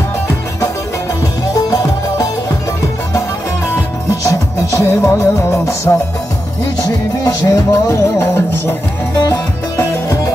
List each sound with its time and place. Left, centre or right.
1.5 s music: left
4.1 s music: left